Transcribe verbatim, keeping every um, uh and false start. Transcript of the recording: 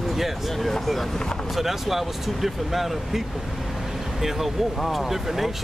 Yes. Yeah, exactly. So that's why it was two different manner of people in her womb, Oh, two different nations.